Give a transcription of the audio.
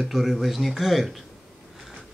Которые возникают.